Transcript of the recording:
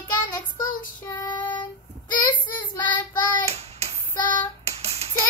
An explosion. This is my fight song.